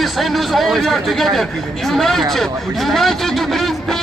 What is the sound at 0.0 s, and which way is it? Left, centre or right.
A man's voice, centre.